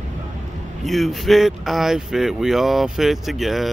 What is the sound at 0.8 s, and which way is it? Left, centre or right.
Speech, centre.